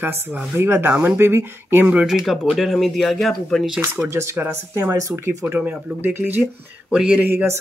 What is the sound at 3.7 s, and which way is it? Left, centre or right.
Speech, right.